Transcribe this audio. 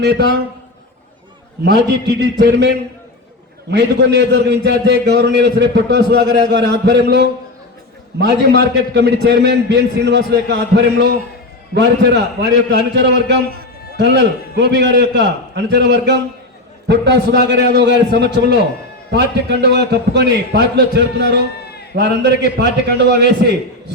నేత, మాజీ TD chairman, Mydukur నియోజకవర్గం ఇన్ఛార్జి గౌరవనీయులు శ్రీ పుట్టా సుధాకర్ గారి ఆధ్వర్యంలో, మాజీ market committee chairman B N Srinivasulu యొక్క ఆధ్వర్యంలో, వారి యొక్క అనుచర వర్గం, కల్నల్ గోపి గారి యొక్క అనుచర వర్గం పుట్టా సుధాకర్ యాదవ్ గారి సమక్షంలో పార్టీ కండువా కప్పుకొని పార్టీలో చేరుతున్నారు. వారందరికీ పార్టీ కండువా వేసి.